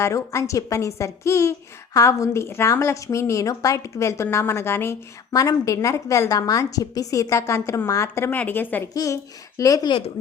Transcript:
అని చెప్పనేసరికి హా ఉంది, రామలక్ష్మి నేను బయటికి వెళ్తున్నామనగానే మనం డిన్నర్కి వెళ్దామా అని చెప్పి సీతాకాంత్ని మాత్రమే అడిగేసరికి లేదు లేదు.